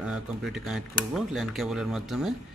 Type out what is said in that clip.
কম্পিউটারটি connect করব LAN কেবলের মাধ্যমে।